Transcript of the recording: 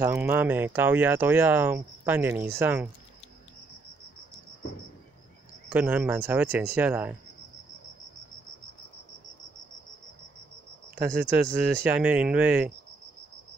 常马美高压都要半年以上，根很满才会剪下来。但是这只下面因为。